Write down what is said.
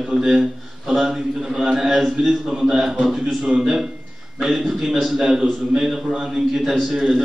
قىلدى، پالانى كۈنى پالانى ئەتىسى بىلىدىغان مۇنداق ئەھۋال تۈگىسۇن دەپ، مەيلى پىقھىي مەسىلىلەردە بولسۇن، مەيلى قۇرئاننىڭكى تەپسىرىدە.